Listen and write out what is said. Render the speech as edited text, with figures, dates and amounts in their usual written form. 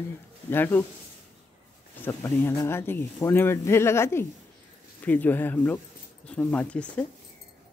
झाड़ू सब बढ़िया लगा देंगे, कोने में ढेर लगा देंगे। फिर जो है हम लोग उसमें माचिस से।